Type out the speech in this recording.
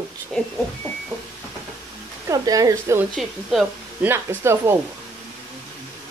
Come down here stealing chips and stuff, knocking stuff over.